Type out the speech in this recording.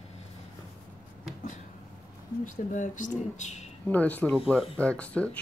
Here's the back stitch. Nice little black back stitch.